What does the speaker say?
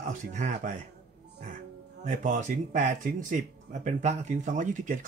เอาศีลห้าไป ไม่พอศีล8ศีล10เป็นพระศีล227